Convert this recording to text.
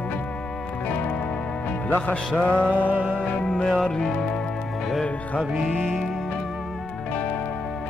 לחשה נערי החביב.